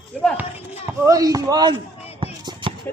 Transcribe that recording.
Diba? Oy, one!